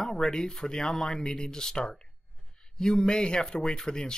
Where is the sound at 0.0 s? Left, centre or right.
Centre.